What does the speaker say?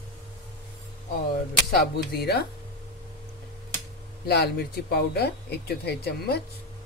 और साबुत ज़ीरा, लाल मिर्ची पाउडर 1/4 चम्मच।